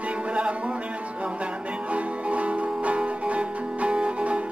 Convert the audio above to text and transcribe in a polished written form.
Without warning, sometime in the night.